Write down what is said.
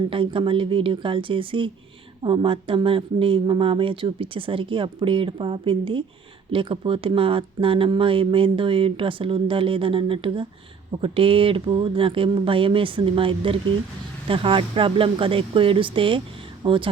ఇంకా మళ్ళీ video call చేసి మా అత్తమ్మని మా మామయ్య చూపించేసరికి అప్పుడు ఏడుపు ఆపింది. లేకపోతే మా నానమ్మ ఏమైందో ఏంటో అసలు ఉందా లేదా అని అన్నట్టుగా ఒకటే ఏడుపు. నాకేమో భయం వేస్తుంది మా ఇద్దరికి. హార్ట్ ప్రాబ్లం కదా, ఎక్కువ ఏడుస్తే.